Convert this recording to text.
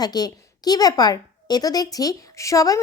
থাকে। কি ব্যাপার, এ তো দেখছি সবাই।